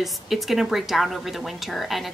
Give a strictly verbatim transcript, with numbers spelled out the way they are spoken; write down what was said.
It's gonna break down over the winter, and